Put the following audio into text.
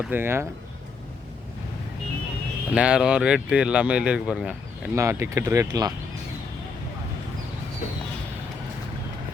பார்த்துங்க, நேரம் ரேட்டு எல்லாமே இதில் இருக்குது பாருங்கள். என்ன டிக்கெட் ரேட்லாம்.